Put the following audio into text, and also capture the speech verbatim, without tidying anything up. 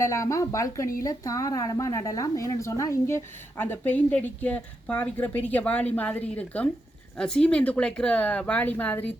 நடலாமா? பால்கனியில் தாராளமாக நடலாம். ஏன்னு சொன்னால் இங்கே அந்த பெயிண்ட் அடிக்க பாவிக்கிற பெரிய வாளி மாதிரி இருக்கும், சீமெந்து குழைக்கிற வாளி மாதிரி.